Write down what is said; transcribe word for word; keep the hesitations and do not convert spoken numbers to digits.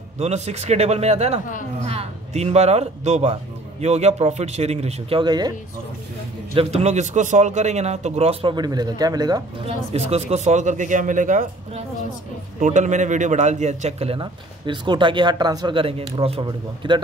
दोनों सिक्स के टेबल में आता है ना, हाँ। तीन बार और दो बार। ये हो गया profit sharing ratio. क्या हो गया ये? जब तुम लोग इसको सॉल्व करेंगे ना तो ग्रॉस प्रॉफिट मिलेगा। क्या मिलेगा? इसको इसको सॉल्व करके क्या मिलेगा? टोटल मैंने वीडियो डाल दिया, चेक कर लेना। फिर इसको उठा के यहाँ ट्रांसफर करेंगे ग्रॉस प्रॉफिट को, किधर?